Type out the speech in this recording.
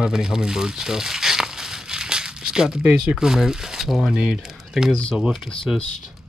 Have any Humminbird stuff. Just got the basic remote. That's all I need. I think this is a lift assist.